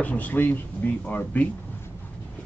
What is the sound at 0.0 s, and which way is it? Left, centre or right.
Speech, centre.